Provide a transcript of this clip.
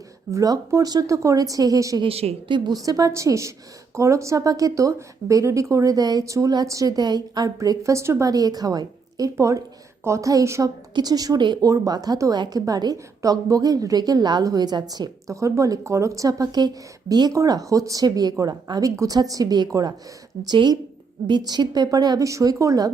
Vlog পর্যন্ত করেছে হেসে হেসে। তুই বুঝতে পারছিস? কনক চাপাকে তো বেনুনি করে দেয়, চুল আঁচড়ে দেয় আর ব্রেকফাস্টও বানিয়ে খাওয়ায়। এরপর কথা এইসব কিছু শুনে ওর মাথা তো একেবারে টকবগে রেগে লাল হয়ে যাচ্ছে। তখন বলে, কনক চাপাকে বিয়ে করা হচ্ছে, বিয়ে করা আমি গুছাচ্ছি, বিয়ে করা। যেই বিচ্ছেদ পেপারে আমি সই করলাম।